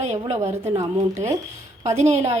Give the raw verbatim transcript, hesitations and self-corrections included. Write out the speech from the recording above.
எவ்வளோ வருதுன்னு அமௌண்ட்டு பதினேழாயிரம்.